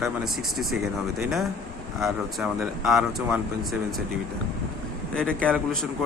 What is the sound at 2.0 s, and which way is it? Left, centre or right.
Speech, centre.